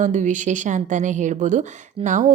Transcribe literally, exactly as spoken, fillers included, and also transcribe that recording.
ಒಂದು ವಿಶೇಷ ಅಂತಲೇ ಹೇಳ್ಬೋದು. ನಾವು.